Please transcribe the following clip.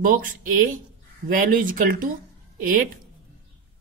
Box A value is equal to 8।